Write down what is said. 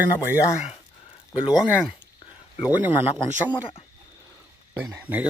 Nó bị lũa nha, lũa nhưng mà nó còn sống hết á. Đây này, này.